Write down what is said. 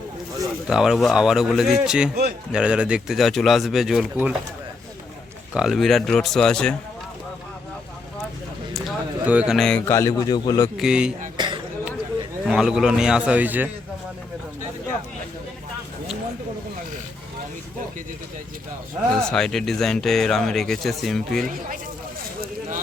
তো আবারও বলে দিচ্ছি, যারা যারা দেখতে চাও চলে আসবে জোলকুল। কাল বিরাট রোড শো আছে। তো এখানে কালী পুজো উপলক্ষেই মালগুলো নিয়ে আসা হয়েছে। তো সাইডের ডিজাইনটা এরমই রেখেছে, সিম্পল।